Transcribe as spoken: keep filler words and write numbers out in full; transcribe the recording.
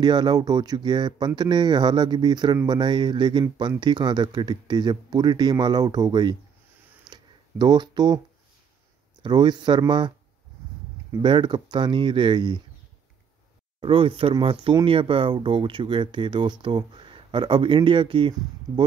India all out हो चुकी है। पंत ने हालांकि बीस रन बनाए, लेकिन पंत ही कहाँ तक के टिकती जब पूरी team all out हो गई। दोस्तों रोहित शर्मा बैड कप्तानी रहेगी। रोहित शर्मा शून्य पर आउट हो चुके थे दोस्तों। और अब इंडिया की।